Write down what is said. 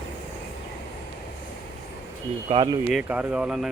ఈ కార్లు ఏ కారు కావాలన్నా.